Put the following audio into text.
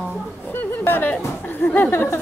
Got it.